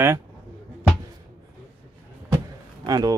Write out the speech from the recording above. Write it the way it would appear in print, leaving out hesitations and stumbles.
And all.